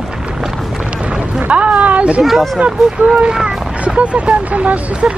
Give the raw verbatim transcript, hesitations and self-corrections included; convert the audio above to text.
Aa, shiko sa bukur. Shiko sa kanë të marrë, shiko.